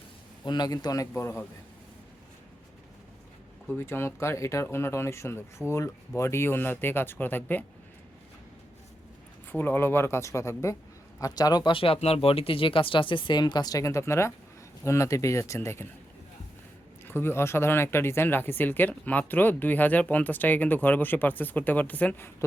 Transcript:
ওড়না কিন্তু অনেক বড় হবে, খুবই চমৎকার। এটার ওড়নাটা অনেক সুন্দর, ফুল বডি ওড়নাতে কাজ করা থাকবে, ফুল অল ওভার কাজ করা থাকবে। আর চারোপাশে আপনার বডিতে যে কাজটা আছে সেম কাজটা কিন্তু আপনারা ওড়নাতে পেয়ে যাচ্ছেন। দেখেন খুবই অসাধারণ একটা ডিজাইন রাখি সিল্কের, মাত্র 2050 টাকায় কিন্তু ঘরে বসে পারচেস করতে পারতেছেন। তো।